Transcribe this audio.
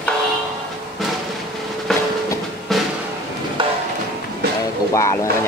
Cụ bà luôn cả nhà.